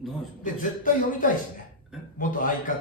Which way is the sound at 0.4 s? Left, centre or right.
Left.